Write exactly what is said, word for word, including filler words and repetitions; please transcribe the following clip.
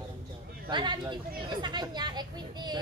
Marami din pumili sa kanya, e quindi.